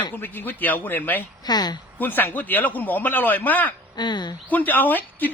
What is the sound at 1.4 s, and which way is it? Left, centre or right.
Speech, left.